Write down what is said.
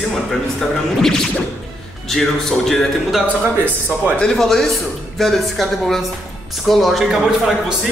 Mano, pra mim você tá virando um lixo. Só o dinheiro deve ter mudado sua cabeça, só pode. Ele falou isso? Velho, esse cara tem problemas psicológicos. Ele acabou de falar que você